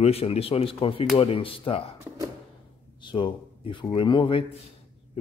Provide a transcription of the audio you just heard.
This one is configured in star. So if we remove it,